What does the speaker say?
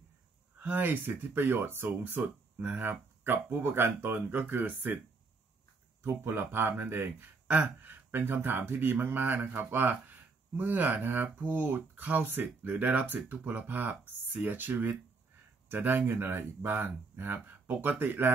ให้สิทธิประโยชน์สูงสุดนะครับ กับผู้ประกันตนก็คือสิทธิ ทุพพลภาพนั่นเองอ่ะเป็นคำถามที่ดีมากๆนะครับว่า เมื่อนะครับผู้เข้าสิทธิ์หรือได้รับสิทธิทุพพลภาพเสียชีวิต จะได้เงินอะไรอีกบ้างนะครับ ปกติแล้ว